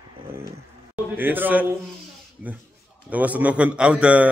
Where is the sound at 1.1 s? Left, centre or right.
Centre.